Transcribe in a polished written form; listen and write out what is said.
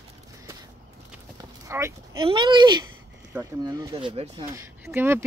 Ay, Emily. Está caminando de reversa. Es que me